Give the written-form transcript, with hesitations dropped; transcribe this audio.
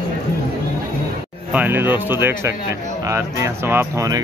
Finally दोस्तों देख सकते हैं आरती यहाँ समाप्त होने।